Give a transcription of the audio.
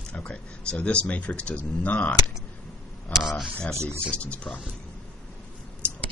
Okay, so this matrix does not have the existence property.